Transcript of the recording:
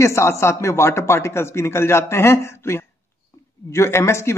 के साथ साथ में वाटर पार्टिकल्स भी निकल जाते हैं। तो जो MS की।